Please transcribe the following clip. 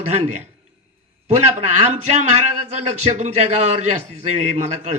सावधान द्या. पुन्हा पुन्हा आमच्या महाराजाचं लक्ष तुमच्या गावावर जास्तीचं आहे हे मला कळलं.